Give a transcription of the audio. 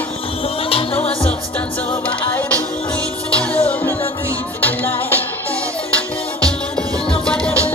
But me no know a substance over hype. Do it for the love, me no do it for the life. Enough of them.